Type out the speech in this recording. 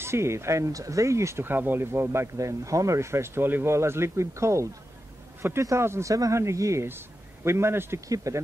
Sea, and they used to have olive oil back then. Homer refers to olive oil as liquid gold. For 2,700 years, we managed to keep it.